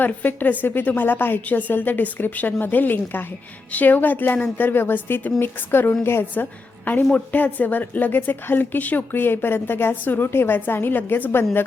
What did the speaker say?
Perfect recipe तुम्हाला पाहायची असेल तर डिस्क्रिप्शनमध्ये लिंक आहे. शेव घातल्यानंतर व्यवस्थित मिक्स करून घ्यायचं आणि मोठ्या आचेवर लगेच एक हलकीशी उकळी येईपर्यंत गॅस सुरू ठेवायचा आणि लगेच बंद.